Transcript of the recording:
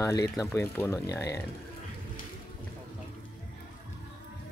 Maliit lang po yung puno niya. Ayan.